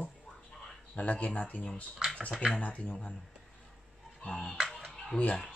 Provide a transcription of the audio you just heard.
Lalagyan natin yung, sasapinan natin yung ano, luya.